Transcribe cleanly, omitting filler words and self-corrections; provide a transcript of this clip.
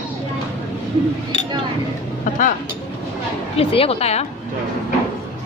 À thà. Cái gì của tay á?